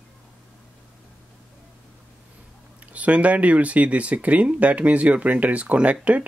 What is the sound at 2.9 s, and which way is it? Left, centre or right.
Speech, right.